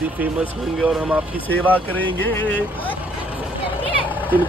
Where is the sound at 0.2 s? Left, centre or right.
Centre.